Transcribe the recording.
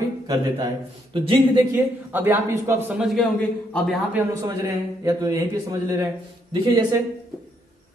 कर देता है। तो जिंक देखिए, अब यहाँ पे इसको आप समझ गए होंगे, अब यहाँ पे हम लोग समझ रहे हैं या तो यहीं पे समझ ले रहे हैं। देखिए जैसे।